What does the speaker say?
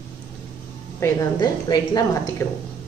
இப்போ இதை வந்து பிளேட்டில் மாற்றிக்கிறோம்.